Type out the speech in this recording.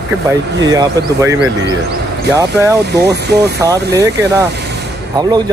कि बाइक ये यहाँ पे दुबई में ली है। यहाँ पे आया और दोस्त को साथ लेके ना हम लोग।